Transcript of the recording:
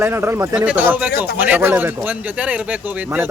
ಮತ್ತೆ ನೀವು ತಗೋಬೇಕು. ಮನೆ ತಗೊಳ್ಳೇಬೇಕು. ಒಂದ್ ಜೊತೆ ಇರಬೇಕು. ಮನೆ.